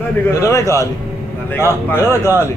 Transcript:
Da dove cali? Ah, da dove cali?